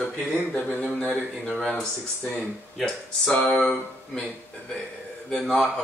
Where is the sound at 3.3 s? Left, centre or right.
Left.